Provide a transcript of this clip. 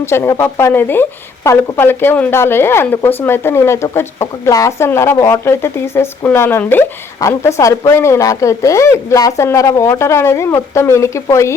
శనగపప్పు అనేది పలుకు పలుకే ఉండాలి. అందుకోసం అయితే నేనైతే ఒక గ్లాస్ అన్నర వాటర్ అయితే తీసేసుకున్నానండి. అంత సరిపోయినాయి నాకైతే. గ్లాస్ అన్నర వాటర్ అనేది మొత్తం ఇనికిపోయి.